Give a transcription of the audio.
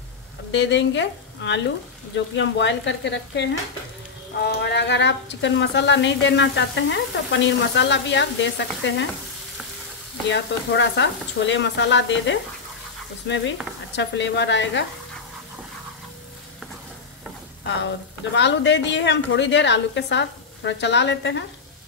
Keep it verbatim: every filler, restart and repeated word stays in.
अब दे देंगे आलू जो कि हम बॉयल करके रखे हैं। और अगर आप चिकन मसाला नहीं देना चाहते हैं तो पनीर मसाला भी आप दे सकते हैं, या तो थोड़ा सा छोले मसाला दे दें, उसमें भी अच्छा फ्लेवर आएगा। और जब आलू दे दिए हैं हम थोड़ी देर आलू के साथ थोड़ा चला लेते हैं।